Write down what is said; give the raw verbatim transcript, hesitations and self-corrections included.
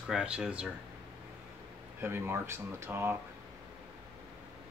Scratches or heavy marks on the top.